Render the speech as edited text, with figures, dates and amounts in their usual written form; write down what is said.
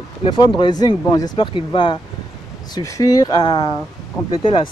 Le fundraising, bon, j'espère qu'il va suffire à compléter la